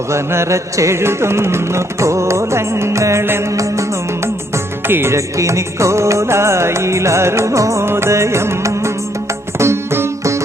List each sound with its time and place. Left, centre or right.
0.1 s music: right
3.5 s music: right
4.5 s music: right